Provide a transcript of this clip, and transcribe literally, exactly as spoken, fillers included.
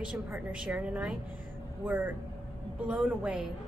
Partner Sharon and I were blown away.